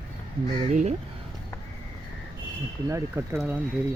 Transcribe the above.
இந்த வழியில் பின்னாடி கட்டடம்லாம் தெரியும்.